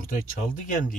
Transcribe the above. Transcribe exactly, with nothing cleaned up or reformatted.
Burada çaldı kendi.